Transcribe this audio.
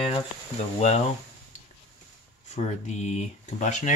Have the well for the combustion.